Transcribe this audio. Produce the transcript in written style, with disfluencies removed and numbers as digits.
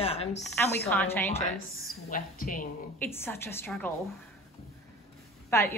Yeah, I'm And we can't change it. I'm sweating. It's such a struggle. But you